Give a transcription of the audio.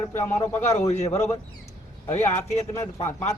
રૂપિયા મારો પગાર હોય છે, બરોબર? હવે આથી તમે 5